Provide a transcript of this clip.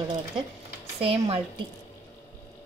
வருது. Same multi.